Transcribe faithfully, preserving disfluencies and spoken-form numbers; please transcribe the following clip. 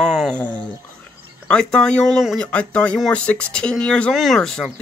Oh, I thought you were, I thought you were sixteen years old or something.